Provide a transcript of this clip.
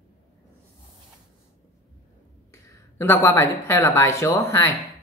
Chúng ta qua bài tiếp theo là bài số 2.